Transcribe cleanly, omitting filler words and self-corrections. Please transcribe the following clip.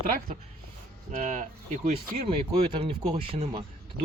Трактор якоїсь фірми, якої там ні в кого ще нема. То